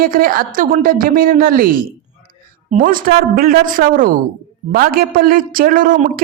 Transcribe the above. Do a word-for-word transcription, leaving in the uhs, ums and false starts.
ಎಕರೆ ಹತ್ತು ಗುಂಟೆ ಜಮೀನಿನಲ್ಲಿ Moon star builders ಅವರು ಬಾಗೇಪಲ್ಲಿ ಚೇಳೂರು ಮುಖ್ಯ.